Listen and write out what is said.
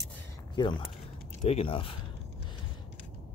Get them big enough.